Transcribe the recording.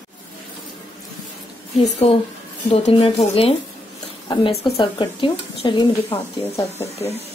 इसको 2-3 मिनट हो गए हैं। अब मैं इसको सर्व करती हूँ। चलिए मैं दिखाती हूँ सर्व करके।